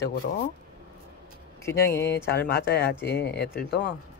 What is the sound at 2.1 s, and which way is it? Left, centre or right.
Speech, left.